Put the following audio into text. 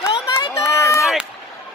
Go, Mike! Mike!